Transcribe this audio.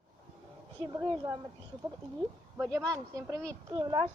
Всім привіт, з вами Супер і Бодімен, всім привіт! І в нас.